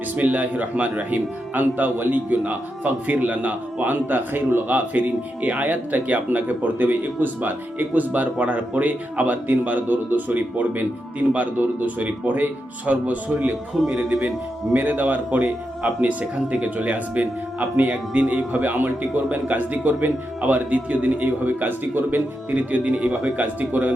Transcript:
বিসমিল্লাহির রহমান রহিম, আনতা ওয়ালিয়ুনা ফাগফির লানা ওয়া আনতা খায়রুল গাফিরিন। এই আয়াতটাকে আপনাকে পড়তে হবে 21 বার। 21 বার পড়ার পরে আবার 3 বার দরুদ শরীফ পড়বেন। 3 বার দরুদ শরীফ পড়ে সর্বশরীরে ফু মেরে দেবেন। মেরে দেওয়ার পরে আপনি সেখান থেকে চলে আসবেন। আপনি একদিন এইভাবে আমলটি করবেন, কাজটি করবেন, আবার দ্বিতীয় দিন এইভাবে কাজটি করবেন, তৃতীয় দিন এইভাবে কাজটি করবেন।